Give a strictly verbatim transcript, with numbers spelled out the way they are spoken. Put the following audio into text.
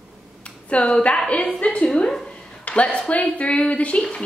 So that is the tune. Let's play through the sheet.